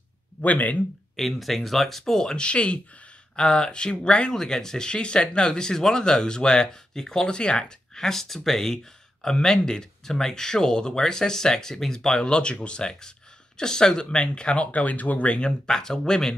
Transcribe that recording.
women in things like sport. And she railed against this. She said, no, this is one of those where the Equality Act has to be amended to make sure that where it says sex, it means biological sex, just so that men cannot go into a ring and batter women.